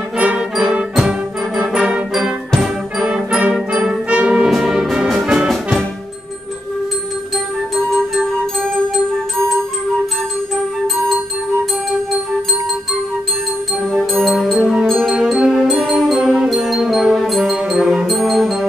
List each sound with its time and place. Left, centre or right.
0.2 s music: centre
2.5 s music: centre
3.5 s brass instrument: centre
4.5 s music: centre
14.1 s music: centre